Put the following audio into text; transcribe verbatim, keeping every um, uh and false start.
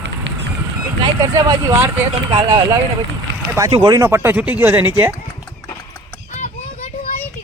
Try કરશે, પાછી વાર છે થોડીક, હલા- હલાવીને પછી. એ પાછું ઘોડીનો પટ્ટો છૂટી ગયો છે નીચે.